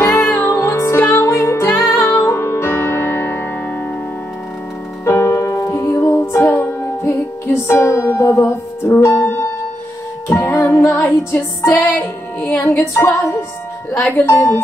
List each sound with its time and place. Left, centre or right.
0.0 s music: left
5.0 s music: left
11.8 s music: left
12.9 s music: left